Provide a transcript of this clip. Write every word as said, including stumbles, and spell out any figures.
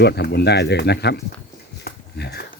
ร่วมทำบุญได้เลยนะครับ